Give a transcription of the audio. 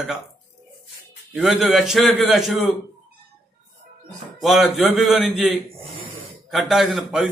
ఈరోజు లక్షలకు లక్షలు వాళ్ళ జోబీలో నుంచి కట్టాల్సిన పరిస్థితి.